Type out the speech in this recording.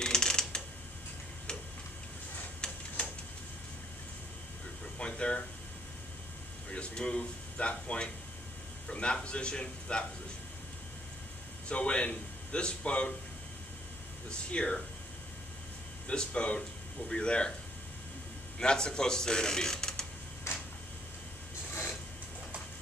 So we put a point there. We just move that point from that position to that position. So when this boat is here, this boat will be there. And that's the closest they're going to be.